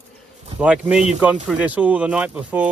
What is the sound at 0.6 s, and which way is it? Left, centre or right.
Speech, centre.